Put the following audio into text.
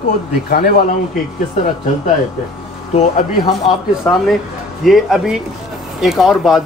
को दिखाने वाला हूँ कि किस तरह चलता है। तो अभी हम आपके सामने ये अभी एक और बात।